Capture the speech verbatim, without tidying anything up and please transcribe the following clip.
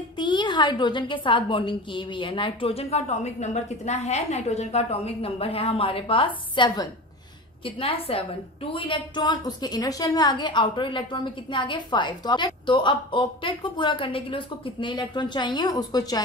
तीन हाइड्रोजन के साथ बॉन्डिंग की हुई है। नाइट्रोजन का एटॉमिक नंबर कितना है? नाइट्रोजन का एटॉमिक नंबर है हमारे पास सेवन। कितना है? Seven. To electron उसके इनर शेल में आ गए, आउटर इलेक्ट्रॉन में कितने आ गए? फाइव। तो अब तो अब ऑक्टेट को पूरा करने के लिए उसको कितने इलेक्ट्रॉन चाहिए? उसको चाहिए।